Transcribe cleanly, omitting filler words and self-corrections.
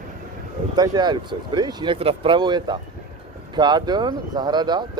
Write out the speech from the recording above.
Takže já jdu přes bridge, jinak teda vpravo je ta garden, zahrada, to